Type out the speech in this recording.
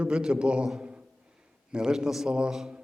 Любити Бога не лише на словах,